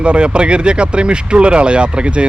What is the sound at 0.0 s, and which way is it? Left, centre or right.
Speech, right.